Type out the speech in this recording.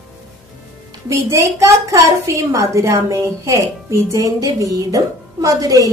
വിജയ് കാ ഘർ ഭി മധുര മേ ഹെ. വിജയന്റെ വീടും മധുരയിൽ.